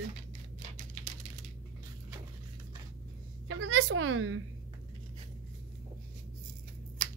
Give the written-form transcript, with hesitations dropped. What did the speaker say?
How about this one?